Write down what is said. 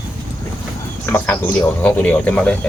มักสามตัวเดียวสองตัวเดียวจะมักเลย